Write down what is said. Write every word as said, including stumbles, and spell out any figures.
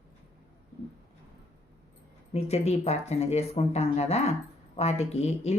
నిత్య దీపార్చన చేసుకుంటాం కదా, వాటికి.